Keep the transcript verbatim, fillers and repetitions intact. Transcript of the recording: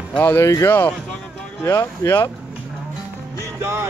Oh, there you go. You know what I'm talking about? Yep, yep. He died.